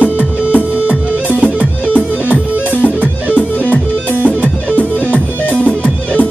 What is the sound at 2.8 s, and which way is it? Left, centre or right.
Music, left.